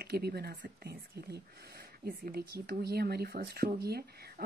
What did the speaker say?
के भी बना सकते हैं इसके लिए। इसे देखिए, तो ये हमारी फर्स्ट रो की है। अब।